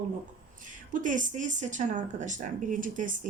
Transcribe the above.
Bu desteği seçen arkadaşlar, birinci desteği.